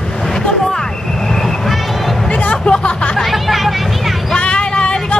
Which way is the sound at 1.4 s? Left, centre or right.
Centre.